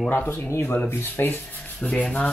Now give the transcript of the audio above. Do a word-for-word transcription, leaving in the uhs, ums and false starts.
Murah. Terus ini juga lebih space, lebih enak.